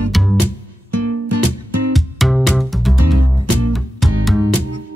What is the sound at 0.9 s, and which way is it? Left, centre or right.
Music, right.